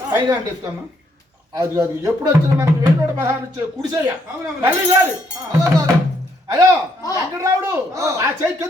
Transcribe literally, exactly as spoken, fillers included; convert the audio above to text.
పైగా అంటే ఇస్తామా? అది కాదు, ఎప్పుడు వచ్చినా మనకి వెయ్యి నూట పదహారు ఇచ్చే కుడిసేయ మళ్ళీ గారు. అయ్యో వెంకటరావుడు, ఆ చేయి.